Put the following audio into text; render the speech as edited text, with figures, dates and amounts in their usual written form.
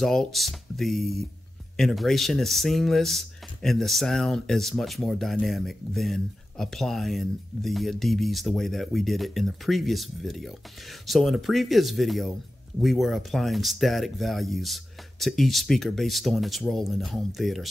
Results, the integration is seamless and the sound is much more dynamic than applying the dBs the way that we did it in the previous video. So in the previous video, we were applying static values to each speaker based on its role in the home theater.